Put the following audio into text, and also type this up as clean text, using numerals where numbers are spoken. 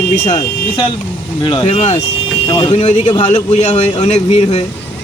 বিশাল বিশাল ভিড় হয়। ফেমাস। এখন ওইদিকে ভালো পূজা হয়, অনেক ভিড় হয়।